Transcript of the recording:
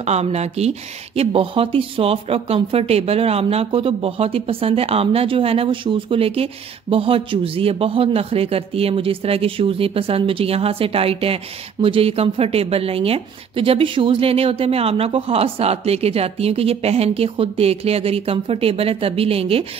आमना की। ये बहुत ही सॉफ्ट और कंफर्टेबल, और आमना को तो बहुत ही पसंद है। आमना जो है ना वो शूज़ को लेके बहुत चूज़ी है, बहुत नखरे करती है, मुझे इस तरह के शूज़ नहीं पसंद, मुझे यहाँ से टाइट है, मुझे ये कंफर्टेबल नहीं है। तो जब भी शूज़ लेने होते हैं मैं आमना को ख़ास साथ लेके जाती हूँ कि ये पहन के खुद देख ले, अगर ये कंफर्टेबल है तभी लेंगे।